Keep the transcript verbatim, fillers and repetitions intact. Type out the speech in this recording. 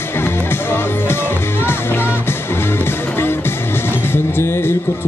현재 일 쿼터.